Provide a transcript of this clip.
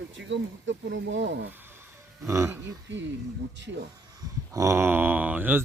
지금 흙 덮어놓으면 잎이 묻히요.